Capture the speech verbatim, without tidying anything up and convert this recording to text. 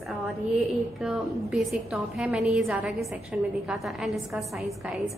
और ये एक बेसिक टॉप है, मैंने ये ज़ारा के सेक्शन में देखा था एंड इसका साइज़ गाइस।